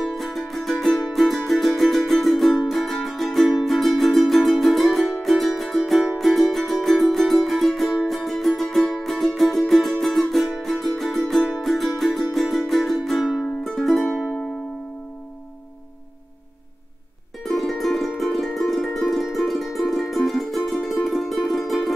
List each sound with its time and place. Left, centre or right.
0.0 s music: centre
17.5 s music: centre